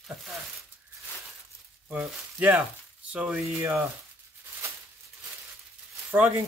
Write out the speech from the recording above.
But yeah, so the Froggen